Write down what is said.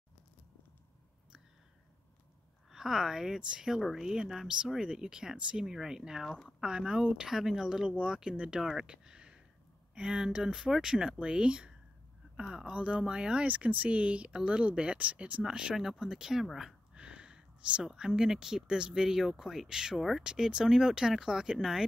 Hi, it's Hillary, and I'm sorry that you can't see me right now. I'm out having a little walk in the dark, and unfortunately, although my eyes can see a little bit, it's not showing up on the camera. So I'm going to keep this video quite short. It's only about 10 o'clock at night.